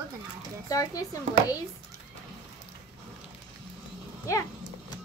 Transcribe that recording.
Darkness and Blaze? Yeah.